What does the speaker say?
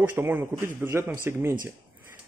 что можно купить в бюджетном сегменте.